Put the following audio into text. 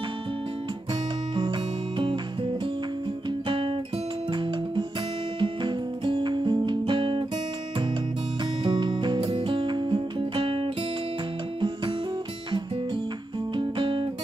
(no speech)